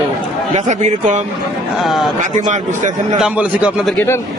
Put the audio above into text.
বেচা বিক্রি কম, কাতি মার বুঝতে পারছেন না। দাম বলেছে কি আপনাদেরকে এটার?